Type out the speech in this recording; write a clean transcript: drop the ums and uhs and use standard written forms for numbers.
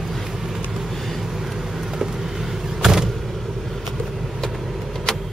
(no speech)